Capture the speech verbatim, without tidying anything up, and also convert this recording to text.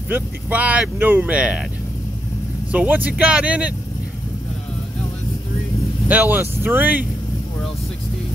fifty-five Nomad. So what's it got in it? Got a L S three. L S three. four L sixty.